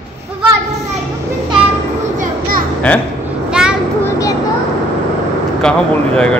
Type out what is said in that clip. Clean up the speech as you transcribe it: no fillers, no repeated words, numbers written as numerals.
हैं? टैग भूल गया तो? कहाँ भूल जाएगा?